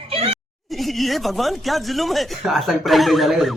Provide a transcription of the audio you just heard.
ये भगवान, क्या जुलुम है. असा प्रँक झाला का?